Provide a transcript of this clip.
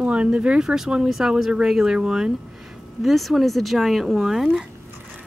One. The very first one we saw was a regular one. This one is a giant one.